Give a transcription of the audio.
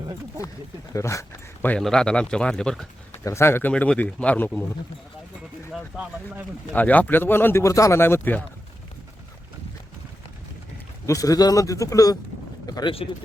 तर भैयानं राधाला आमच्या मारले बरं का. त्याला सांगा कमेंटमध्ये मारू नको म्हणून. आणि आपल्याच पण नंदीवर चाला नाही म्हणते. दुसरे जर नंदी चुकलं एका रेषेत.